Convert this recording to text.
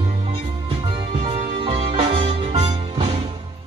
(no speech)